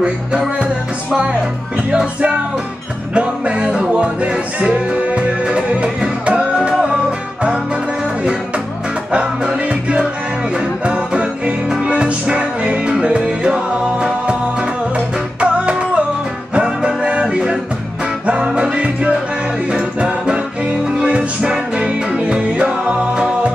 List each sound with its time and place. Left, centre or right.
1.9 s music: centre
9.5 s music: right
15.4 s music: right